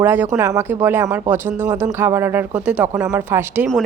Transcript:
ওরা যখন আমাকে বলে আমার পছন্দ মতন খাবার অর্ডার করতে, তখন আমার ফার্স্টেই মনে